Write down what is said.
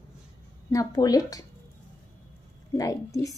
Now pull it like this.